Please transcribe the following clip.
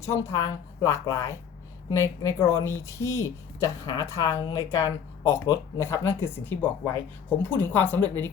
ช่องทางหลากหลาย ในกรณีที่จะหาทางในการออกรถนะครับ นั่นคือสิ่งที่บอกไว้ ผมพูดถึงความสำเร็จเลยดี